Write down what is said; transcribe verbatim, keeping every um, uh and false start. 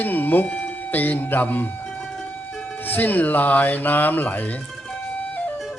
สิ้นมุกตีนดำ สิ้นลายน้ำไหล